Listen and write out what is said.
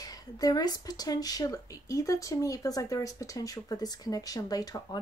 There is potential, either to me, it feels like there is potential for this connection later on.